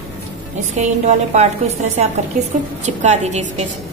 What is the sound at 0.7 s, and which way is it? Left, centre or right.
Speech, right.